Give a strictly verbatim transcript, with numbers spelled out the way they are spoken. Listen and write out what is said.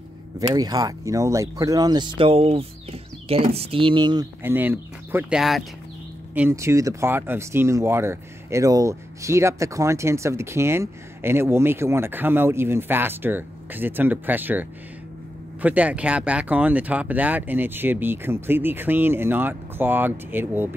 Very hot, you know, like put it on the stove, get it steaming, and then put that into the pot of steaming water. It'll heat up the contents of the can and it will make it wanna come out even faster 'cause it's under pressure. Put that cap back on the top of that and it should be completely clean and not clogged. It will be.